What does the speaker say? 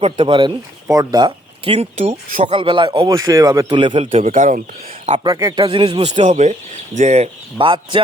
করতে পারেন পর্দা, কিন্তু সকালবেলায় অবশ্যই এভাবে তুলে ফেলতে হবে। কারণ আপনাকে একটা জিনিস বুঝতে হবে যে বাচ্চা।